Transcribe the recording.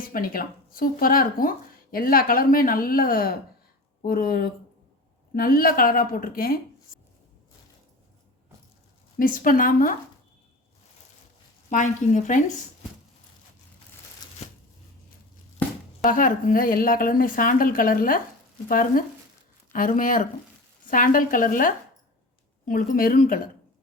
பண்ணிக்கலாம். சூப்பராக இருக்கும். எல்லா கலருமே நல்ல ஒரு நல்ல கலராக போட்டிருக்கேன். மிஸ் பண்ணாமல் வாங்கிக்கிங்க ஃப்ரெண்ட்ஸ். அழகாக இருக்குங்க எல்லா கலருமே. சாண்டல் கலரில் பாருங்கள், அருமையாக இருக்கும். சாண்டல் கலரில் உங்களுக்கு மெரூன் கலர்.